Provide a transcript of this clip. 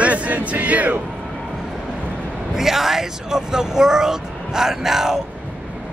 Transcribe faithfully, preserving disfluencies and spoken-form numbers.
Listen to you. The eyes of the world are now.